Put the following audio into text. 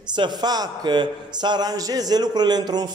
Să facă, să aranjeze lucrurile într-un